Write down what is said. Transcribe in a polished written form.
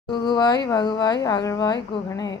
குகுவாய் வகுவாய் அகழ்வாய் குகனே.